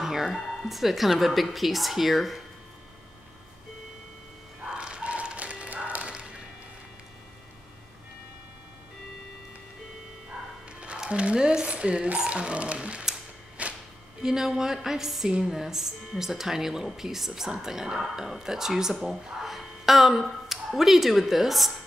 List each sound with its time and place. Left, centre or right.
0.0 s speech: centre
4.6 s a sound: centre
10.8 s speech: right
13.6 s music: right
14.2 s a woman's voice: centre